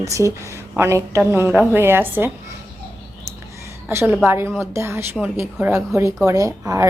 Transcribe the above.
অনেকটা নোংরা হয়ে আছে। আসলে বাড়ির মধ্যে হাঁস মুরগি ঘোরাঘুরি করে, আর।